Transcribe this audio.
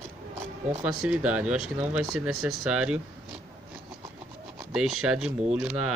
com facilidade. Eu acho que não vai ser necessário deixar de molho na